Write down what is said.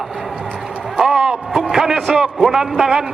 북한에서 고난당한.